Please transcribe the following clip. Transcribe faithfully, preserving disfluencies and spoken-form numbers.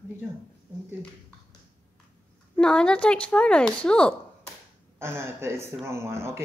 What are you doing? What are you doing? No, that takes photos. Look. I know, but it's the wrong one. I'll get.